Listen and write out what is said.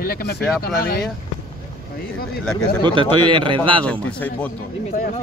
Sea planilla, la que se Puta, estoy enredado, 86 votos.